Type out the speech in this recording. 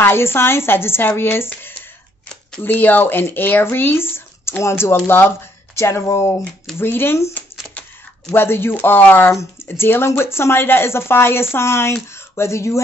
Fire sign, Sagittarius, Leo, and Aries. I want to do a love general reading. Whether you are dealing with somebody that is a fire sign, whether you